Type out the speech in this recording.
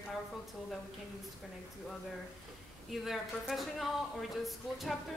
Powerful tool that we can use to connect to other either professional or just school chapters.